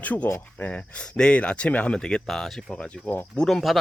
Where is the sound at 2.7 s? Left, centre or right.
Centre.